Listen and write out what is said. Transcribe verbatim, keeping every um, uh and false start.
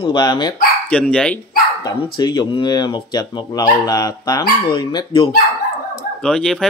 mươi ba mét trên giấy, tổng sử dụng một trệt một lầu là tám mươi mét vuông, có giấy phép.